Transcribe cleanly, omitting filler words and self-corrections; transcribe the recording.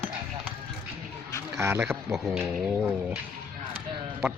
ขาดแล้วครับ โอ้โห ปัด